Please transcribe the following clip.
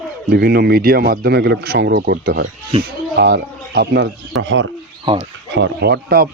বিভিন্ন মিডিয়া মাধ্যমে এগুলো সংগ্রহ করতে হয়। আর আপনার হরটা।